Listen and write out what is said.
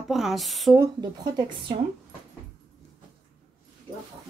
Rapport à un sceau de protection. Je dois prendre.